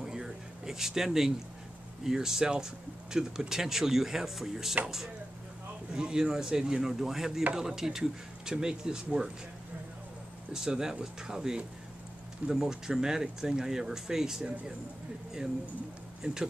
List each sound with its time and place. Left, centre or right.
0.0 s a sound: centre
2.0 s speech: centre
10.5 s speech: centre
16.2 s speech: centre